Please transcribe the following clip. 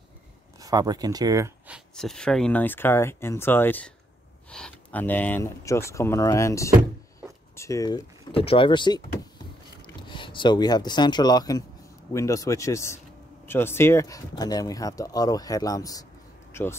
Fabric interior. It's a very nice car inside. And then just coming around to the driver's seat. So we have the central locking, window switches just here, and then we have the auto headlamps just